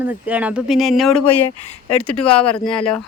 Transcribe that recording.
നിൽക്കുകയാണ്. അപ്പോൾ പിന്നെ എന്നോട് പോയി എടുത്തിട്ട് വാ പറഞ്ഞാലോ.